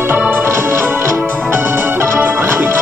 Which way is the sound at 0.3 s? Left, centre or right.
Right.